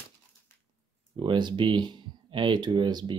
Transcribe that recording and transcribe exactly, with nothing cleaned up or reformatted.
U S B A to U S B.